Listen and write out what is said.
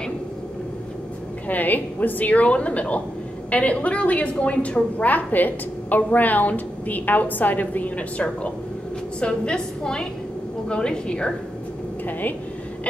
Okay, with 0 in the middle, and it literally is going to wrap it around the outside of the unit circle. So this point will go to here, okay?